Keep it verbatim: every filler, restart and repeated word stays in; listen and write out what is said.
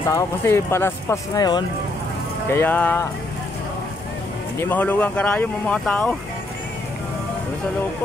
Tao kasi palaspas ngayon, kaya hindi mahulugan karayom ang mga tao. Doon sa loob.